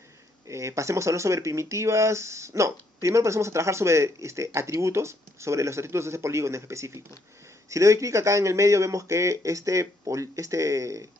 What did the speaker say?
Pasemos a hablar sobre primitivas. No, primero pasemos a trabajar sobre atributos, sobre los atributos de este polígono en específico. Si le doy clic acá en el medio, vemos que este